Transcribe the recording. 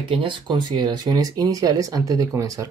Pequeñas consideraciones iniciales antes de comenzar.